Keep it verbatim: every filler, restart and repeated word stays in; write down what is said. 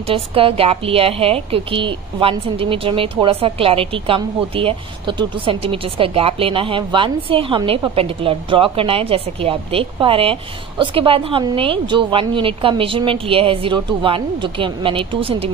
का गैप लिया है क्योंकि वन सेंटीमीटर में थोड़ा सा क्लैरिटी कम होती है, तो to two centimetres का गैप लेना है। वन से हमने परपेंडिकुलर ड्रॉ करना है जैसे कि आप देख पा रहे हैं। उसके बाद हमने जो वन यूनिट का मेजरमेंट लिया है zero to one, जो कि मैंने टू सेंटीमीटर।